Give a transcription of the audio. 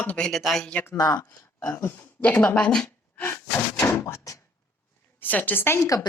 Виглядає, як на мене. От. Все чистенько.